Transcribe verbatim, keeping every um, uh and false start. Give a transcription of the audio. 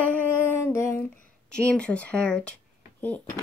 And then James was hurt. He.